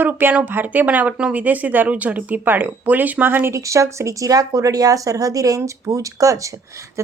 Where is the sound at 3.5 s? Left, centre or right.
Right.